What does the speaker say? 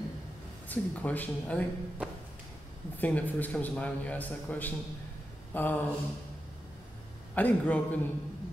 That's a good question. I think the thing that first comes to mind when you ask that question, I didn't grow up in